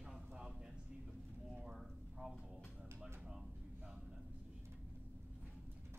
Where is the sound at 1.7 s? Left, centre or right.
Centre.